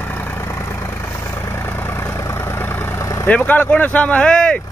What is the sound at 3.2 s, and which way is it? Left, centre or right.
Speech, left.